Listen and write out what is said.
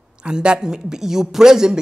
And that you praise him.